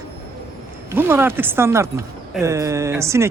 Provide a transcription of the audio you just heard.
Bunlar artık standart mı? Evet. Sinek.